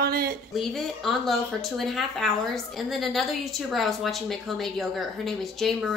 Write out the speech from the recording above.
On it. Leave it on low for 2.5 hours. And then another YouTuber I was watching make homemade yogurt, her name is J.